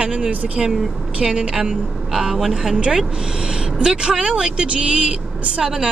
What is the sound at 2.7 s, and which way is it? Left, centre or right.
Speech, right.